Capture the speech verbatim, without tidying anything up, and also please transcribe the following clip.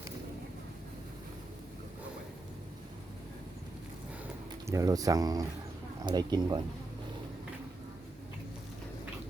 เดี๋ยวเราสั่ง อะไรกินก่อน